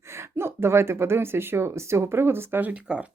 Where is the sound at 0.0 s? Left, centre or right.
Right.